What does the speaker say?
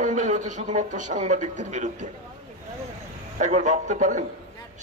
হয়েছে শুধুমাত্র সাংবাদিকদের বিরুদ্ধে। একবার ভাবতে পারেন?